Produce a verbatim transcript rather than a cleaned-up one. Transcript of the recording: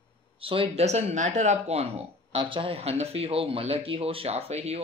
So it doesn't matter आप कौन हो, आप चाहे हनफी हो, मलकी हो, शाफ़ी हो।